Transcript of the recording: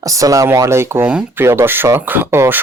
আসসালামু আলাইকুম প্রিয় দর্শক ও।